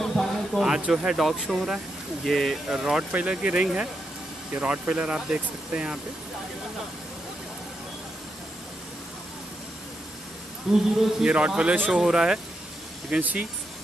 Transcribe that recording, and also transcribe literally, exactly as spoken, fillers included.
आज जो है डॉग शो हो रहा है। ये रॉटवाइलर की रिंग है, ये रॉटवाइलर आप देख सकते हैं यहाँ पे। ये रॉटवाइलर शो हो रहा है, you can see.